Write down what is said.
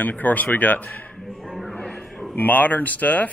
And of course we got modern stuff.